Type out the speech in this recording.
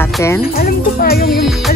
Natin. Alam ko pa yung.